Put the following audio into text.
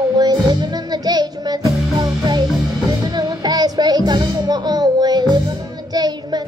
Way, living in the daydream, I think I'm gone crazy. Living on the fast break, gotta go my own way. Living on the daydream.